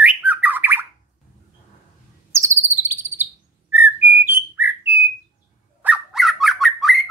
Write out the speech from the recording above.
(no speech)